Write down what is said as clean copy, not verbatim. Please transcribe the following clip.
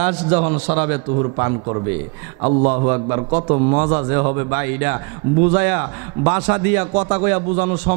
যখন শরাবে তুহুর পান করবে, আল্লাহু আকবার, কত মজা যে হবে বাইরা বুঝায়া বাসা দিয়া কথা কইয়া বুঝানো।